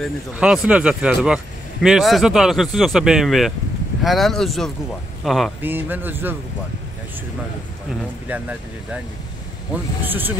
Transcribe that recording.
Hansı ləzzətlidir bax? Mercedes-ə darıxırsınız yoxsa BMW-yə? Hərənin öz zövqü var. Aha. BMW-nin öz zövqü var. Yəni sürmə zövqü var. Onu bilənlər bilir də indi. Onun xüsusi.